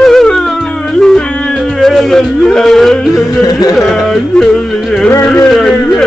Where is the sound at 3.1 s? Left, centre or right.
Left.